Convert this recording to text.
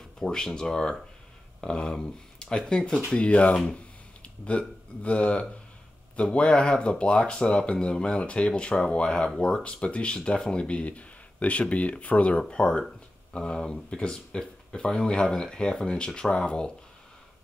Proportions are. I think that the way I have the block set up and the amount of table travel I have works, but these should definitely be, they should be further apart, because if I only have a half an inch of travel,